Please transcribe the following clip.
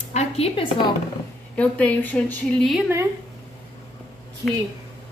Aqui, pessoal, eu tenho chantilly, né? Que